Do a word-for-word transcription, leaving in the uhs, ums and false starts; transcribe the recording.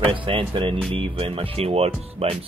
Press enter and leave, and machine works by